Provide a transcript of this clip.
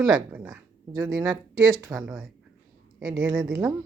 লাগবে না, যদি না টেস্ট ভালো হয়। এই ঢেলে দিলাম।